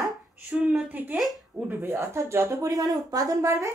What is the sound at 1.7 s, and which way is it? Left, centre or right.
Speech, right.